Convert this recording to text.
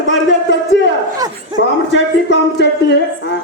పరిగెత్తి వచ్చి కోమటి చెట్టి కోమటి చెట్టి.